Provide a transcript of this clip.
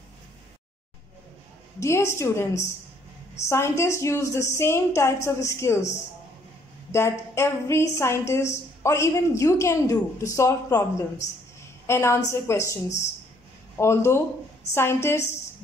Dear students, scientists use the same types of skills that every scientist or even you can do to solve problems and answer questions. Although scientists